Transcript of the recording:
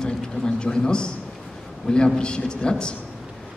Time to come and join us. Really appreciate that.